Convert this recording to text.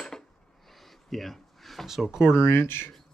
Yeah, so 1/4 inch.